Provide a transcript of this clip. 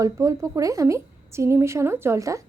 অল্প অল্প করে আমি চিনি মেশানো জলটা